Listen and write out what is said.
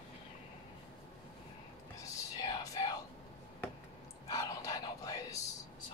Yeah, fail. I long time no play this.